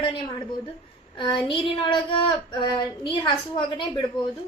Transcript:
ಮಾಡ್ಬೋದು. ನೀರಿನೊಳಗ ನೀರ್ ಹಾಸುವಾಗನೇ ಬಿಡ್ಬೋದು.